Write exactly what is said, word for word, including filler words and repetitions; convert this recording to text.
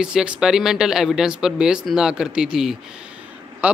किसी experimental evidence पर base ना करती थी। अब।